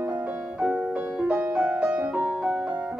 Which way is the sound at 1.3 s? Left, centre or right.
Right.